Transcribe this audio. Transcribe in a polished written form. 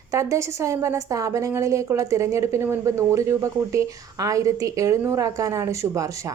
തദ്ദേശ സ്വയംഭരണ സ്ഥാപനങ്ങളിലേക്കുള്ള തിരഞ്ഞെടുപ്പിന് മുൻപ് 100 രൂപ കൂട്ടി 1700 ആക്കാനാണ് ശുപാർശ.